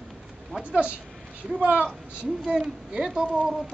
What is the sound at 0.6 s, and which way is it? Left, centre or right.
Speech, right.